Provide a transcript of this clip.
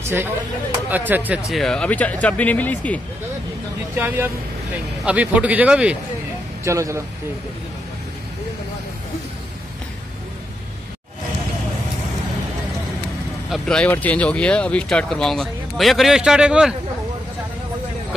अच्छा, अभी चाबी नहीं मिली इसकी? चाबी आप लेंगे अभी, फोटो खींचेगा अभी? चलो चलो ठीक है। अब ड्राइवर चेंज हो गया है, अभी स्टार्ट करवाऊंगा। भैया करिए स्टार्ट एक बार।